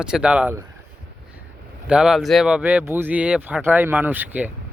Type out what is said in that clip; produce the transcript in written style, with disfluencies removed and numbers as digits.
হচ্ছে দালাল। দালাল যেভাবে বুঝিয়ে ফাটায় মানুষকে।